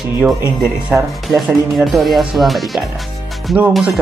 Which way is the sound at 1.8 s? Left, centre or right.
Centre.